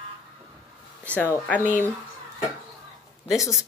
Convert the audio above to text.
So, I mean, this was